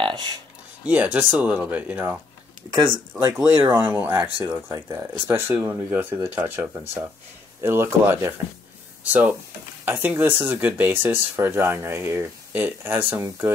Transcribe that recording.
Yeah, just a little bit, you know. Because, like, later on it won't actually look like that. Especially when we go through the touch-up and stuff. It'll look a lot different. So, I think this is a good basis for a drawing right here. It has some good